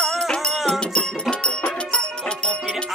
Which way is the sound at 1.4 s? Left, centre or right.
Left.